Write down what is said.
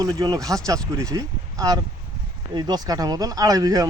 জন্য ঘাস চাষ করেছি, আর এই 10 কাঠা মতন 2.5 বিঘা।